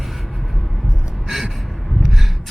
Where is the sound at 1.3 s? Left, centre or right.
Centre.